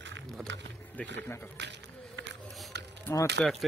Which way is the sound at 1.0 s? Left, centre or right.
Centre.